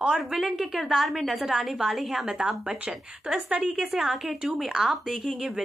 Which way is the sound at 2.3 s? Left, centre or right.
Right.